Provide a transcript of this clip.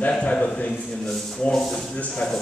That type of thing in the form, this type of.